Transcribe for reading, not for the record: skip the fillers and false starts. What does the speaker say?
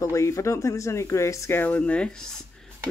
Believe. I don't think there's any grayscale in this.